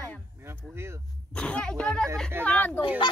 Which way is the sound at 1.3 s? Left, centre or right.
Centre.